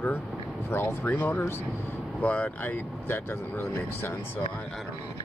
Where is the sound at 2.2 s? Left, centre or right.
Left.